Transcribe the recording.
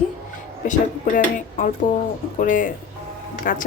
Pressure কুকারে আমি অল্প করে কাঁচা।